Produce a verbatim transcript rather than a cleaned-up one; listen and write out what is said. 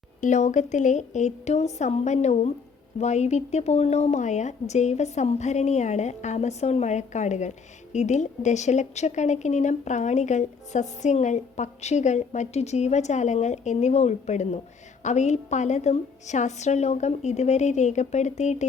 ലോകത്തിലെ ഏറ്റവും സമ്പന്നവും വൈവിധ്യപൂർണ്ണവുമായ ജൈവസംഭരണിയാണ് ആമസോൺ മഴക്കാടുകൾ. ഇതിൽ ദശലക്ഷക്കണക്കിനിനം പ്രാണികൾ, സസ്യങ്ങൾ, പക്ഷികൾ, മറ്റു ജീവജാലങ്ങൾ എന്നിവ ഉൾപ്പെടുന്നു. അവയിൽ പലതും ശാസ്ത്രലോകം ഇതുവരെ രേഖപ്പെടുത്തിയിട്ടില്ലാത്ത.